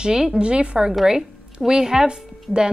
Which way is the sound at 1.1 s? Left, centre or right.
Right.